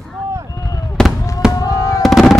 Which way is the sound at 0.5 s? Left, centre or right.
Left.